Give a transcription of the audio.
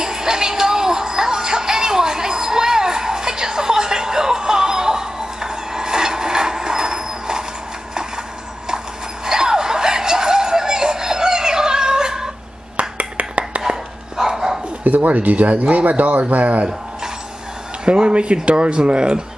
Let me go. I won't tell anyone, I swear. I just want to go home. No! Get away from me! Leave me alone! Ethan, why did you do that? You made my dogs mad. How do I make your dogs mad?